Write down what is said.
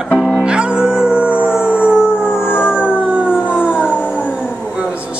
It was a